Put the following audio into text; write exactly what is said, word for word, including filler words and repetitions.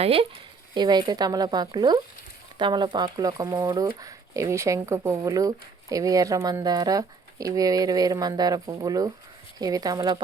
ఇవైతే తమలపాకులు, తమలపాకులు ఒక మూడు. ఇవి శంకు పువ్వులు, ఇవి ఎర్ర మందార, ఇవి వేరు వేరు మందార పువ్వులు, ఇవి తమలపాకు.